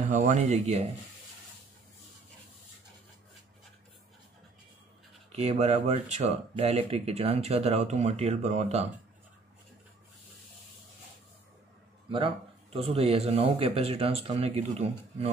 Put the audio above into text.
હવાની જગ્યાએ કે બરાબર 6, ડાયલેક્ટ્રિક અચળાંક 6 ધરાવતું મટીરિયલ ભરતા, બરાબર? તો શું થઈ જશે? નવું કેપેસિટન્સ તમને કીધું હતું.